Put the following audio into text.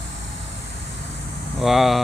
와.